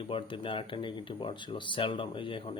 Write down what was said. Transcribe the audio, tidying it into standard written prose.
Word, তেমনি আরেকটা negative word ছিল সেলডম। এই যে এখন।